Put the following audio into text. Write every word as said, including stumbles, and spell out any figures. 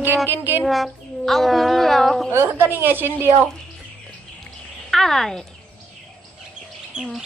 กินกินกิน เอาชิ้นเดียว เออ ก็นี่ไงชิ้นเดียว อร่อย